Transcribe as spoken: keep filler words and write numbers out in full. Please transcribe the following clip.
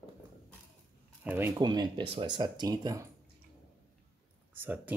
Aí eu encomendo, pessoal, essa tinta. Essa tinta.